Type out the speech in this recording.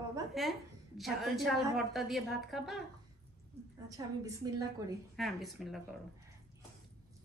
হ্যাঁ, ঝাল ঝাল ভর্তা দিয়ে ভাত খাবা? আচ্ছা, আমি বিসমিল্লাহ করি। হ্যাঁ, বিসমিল্লাহ করো।